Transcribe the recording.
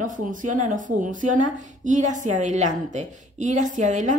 No funciona, no funciona, ir hacia adelante,